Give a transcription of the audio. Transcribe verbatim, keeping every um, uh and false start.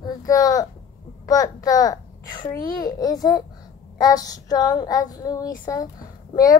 The but the tree isn't as strong as Louie said. Mayor.